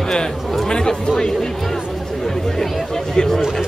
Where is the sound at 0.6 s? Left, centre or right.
Left.